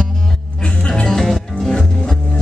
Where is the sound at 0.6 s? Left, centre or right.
Left.